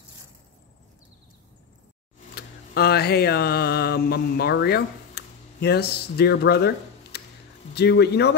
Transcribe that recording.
Hey, Mario? Yes, dear brother? Do you know